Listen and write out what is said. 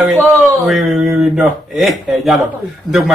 Oui, oui, oui, oui, non. Ɲa lɔn. N tɛ kuma.